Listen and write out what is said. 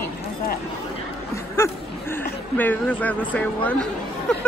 How's that? Maybe because I have the same one.